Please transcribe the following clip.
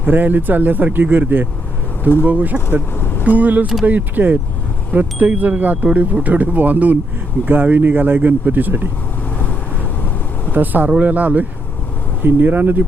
Rally चालल्यासारखी गर्दी आहे. तुम्ही बघू शकता, टू व्हीलरसुद्धा इतके आहेत. प्रत्येक जण गाठोडे फुटोडे बांधून गावी निघालाय गणपतीसाठी. आता सारोळ्याला आलोय. ही नीरा नदी.